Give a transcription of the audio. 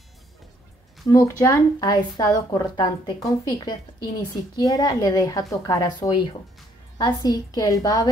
Mukjan ha estado cortante con Fikret y ni siquiera le deja tocar a su hijo, así que él va a